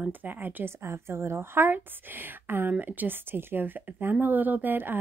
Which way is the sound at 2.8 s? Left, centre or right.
Right.